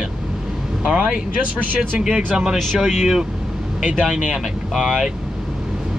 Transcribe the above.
All right, and just for shits and gigs, I'm going to show you a dynamic, all right?